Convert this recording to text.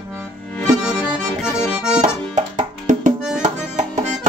(no speech)